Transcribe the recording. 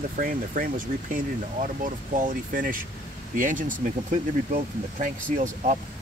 The frame was repainted in an automotive quality finish. The engine's been completely rebuilt from the crank seals up.